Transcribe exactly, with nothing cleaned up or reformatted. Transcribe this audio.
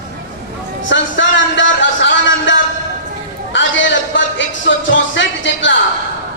સંસ્થાના અંદર, આ શાળાના અંદર આજે લગભગ એકસો ચોસઠ જેટલા.